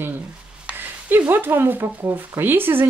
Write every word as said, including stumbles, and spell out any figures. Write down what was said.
И вот вам упаковка. Если